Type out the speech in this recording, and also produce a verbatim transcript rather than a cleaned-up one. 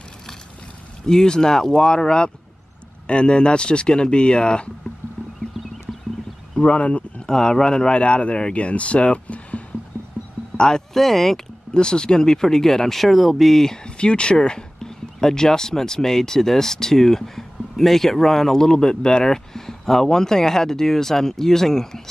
Using that water up, and then that's just gonna be uh, running, uh, running right out of there again. So I think this is gonna be pretty good. I'm sure there'll be future adjustments made to this to make it run a little bit better. Uh, one thing I had to do is I'm using